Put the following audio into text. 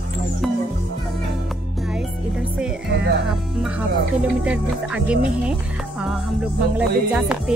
Guys इधर से half kilometre दूर आगे में है, हम लोग बांग्लादेश जा सकते।